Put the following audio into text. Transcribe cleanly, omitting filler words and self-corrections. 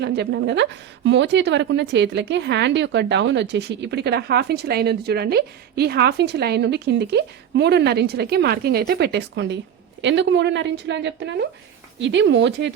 అని చెప్పినాను కదా. మోచేతి వరకు ఉన్న చేతులకి హ్యాండ్ యొక్క డౌన్ వచ్చేసి ఇప్పుడు ఇక్కడ half inch line ఉంది చూడండి. ఈ half inch line నుండి కిందికి 3.5 ఇంచులకి మార్కింగ్ అయితే పెట్టేసుకోండి. ఎందుకు 3.5 ఇంచులు అని చెప్తున్నాను? ఇది మోచేతి.